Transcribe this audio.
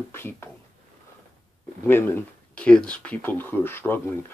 People, women, kids, people who are struggling.